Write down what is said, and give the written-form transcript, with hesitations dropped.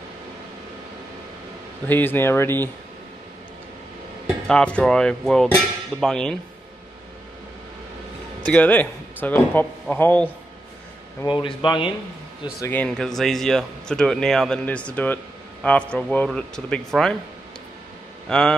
So he's now ready after I weld the bung in to go there. So I've got to pop a hole and weld his bung in, just again because it's easier to do it now than it is to do it after I've welded it to the big frame.